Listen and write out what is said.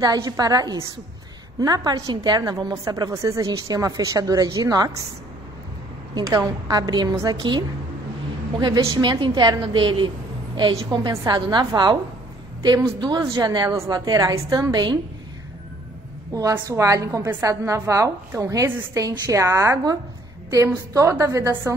Para isso. Na parte interna, vou mostrar para vocês, a gente tem uma fechadura de inox. Então, abrimos aqui. O revestimento interno dele é de compensado naval. Temos duas janelas laterais também. O assoalho em compensado naval, então resistente à água. Temos toda a vedação.